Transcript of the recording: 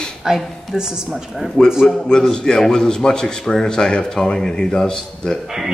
This is much better. With as much experience I have towing and he does, that.